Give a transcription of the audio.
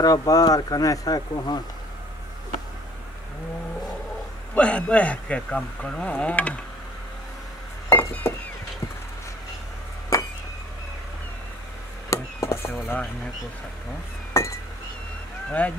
کاروبار کنے ساکوں ہݨ ٻہہ ٻہہ کے کم کروں۔ ہک پاسے ولا انہیں کوں سٹوں۔